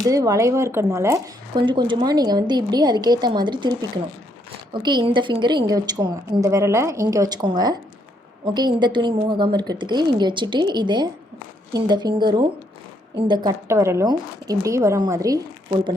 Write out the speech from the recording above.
இது வளைவாக இருக்கிறதுனால கொஞ்சம் கொஞ்சமாக நீங்கள் வந்து இப்படி அதுக்கேற்ற மாதிரி திருப்பிக்கணும். ஓகே, இந்த ஃபிங்கரை இங்கே வச்சுக்கோங்க, இந்த விரலை இங்கே வச்சுக்கோங்க. ஓகே, இந்த துணி மூவ் ஆகாமல் இருக்கிறதுக்கு இங்கே வச்சுட்டு இதை இந்த ஃபிங்கரும் இந்த கட்டை விரலும் இப்படி வர மாதிரி ஃபோல்ட் பண்ணி.